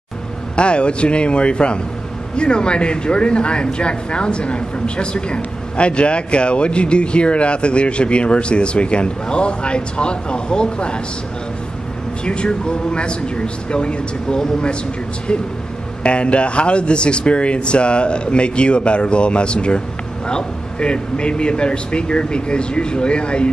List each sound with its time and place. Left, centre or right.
0.6 s speech: left
12.3 s speech: left
16.0 s speech: left